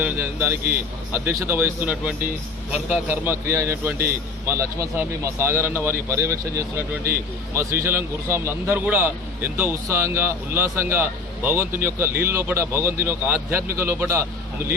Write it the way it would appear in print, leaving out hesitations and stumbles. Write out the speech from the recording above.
దానికి అధ్యక్షత వహిస్తున్నటువంటి కర్త కర్మ క్రియ అయినటువంటి మా లక్ష్మణ స్వామి, మా సాగరన్న వారి పర్యవేక్షణ చేస్తున్నటువంటి మా శ్రీశైలం గురుస్వాములు అందరూ కూడా ఎంతో ఉత్సాహంగా ఉల్లాసంగా భగవంతుని యొక్క లీల లోపల, భగవంతుని యొక్క ఆధ్యాత్మిక లోపల.